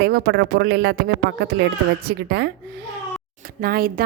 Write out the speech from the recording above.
தேவைப்படுற பொருள் எல்லாத்தையுமே பக்கத்தில் எடுத்து வச்சுக்கிட்டேன். நான் இதுதான்.